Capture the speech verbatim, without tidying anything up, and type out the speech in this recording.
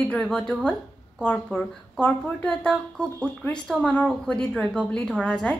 দ্ৰব্যটো হ'ল কৰ্পূৰ। কৰ্পূৰটো এটা খুব উৎকৃষ্ট মানৰ ঔষধি দ্ৰব্য বুলি ধৰা যায়।